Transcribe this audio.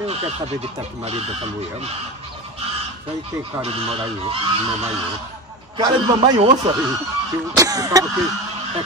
Eu quero saber de pescaria dessa mulher. Isso aí tem cara de morar em mamãe onça. Cara de mamãe onça? Eu tava aqui.